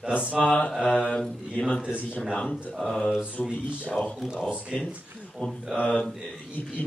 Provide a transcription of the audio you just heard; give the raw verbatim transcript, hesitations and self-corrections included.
Das war äh, jemand, der sich am Land, äh, so wie ich, auch gut auskennt. Und äh, ich, ich